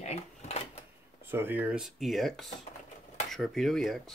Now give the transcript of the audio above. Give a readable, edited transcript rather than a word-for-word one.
Okay. So here's EX, Sharpedo EX.